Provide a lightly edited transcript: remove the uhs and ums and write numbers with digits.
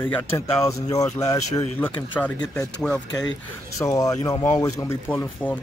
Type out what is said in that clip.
He got 10,000 yards last year. He's looking to try to get that 12K. So, you know, I'm always going to be pulling for him.